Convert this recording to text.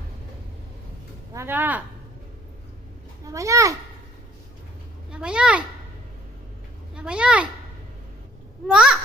Ra ra. Nhà bánh ơi. Nhà bánh ơi. Nhà bánh ơi. Nó.